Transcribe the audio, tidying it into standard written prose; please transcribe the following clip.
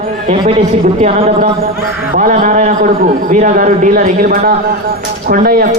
MPTC గుత్తి అనంతపురం, బాలనారాయణ కొడుకు వీరా గారు dealer ఎంగిలిబండ, Kondaiah.